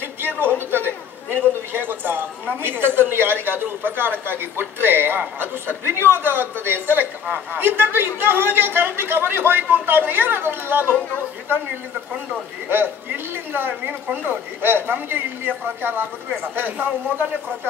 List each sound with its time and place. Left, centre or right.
0.2 s a sound: right
0.7 s a man's voice: right
12.6 s speech: right